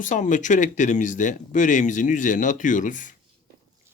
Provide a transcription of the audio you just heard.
Susam ve çöreklerimizi de böreğimizin üzerine atıyoruz.